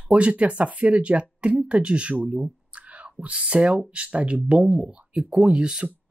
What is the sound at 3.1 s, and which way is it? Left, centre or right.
Speech, right.